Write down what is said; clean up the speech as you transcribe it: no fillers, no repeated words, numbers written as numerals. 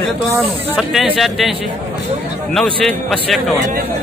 8788900551.